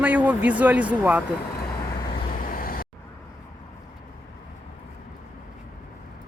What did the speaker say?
Його візуалізувати.